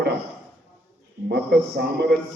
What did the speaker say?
కూడా మత సామరస్య.